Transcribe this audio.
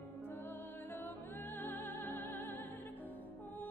À la mer.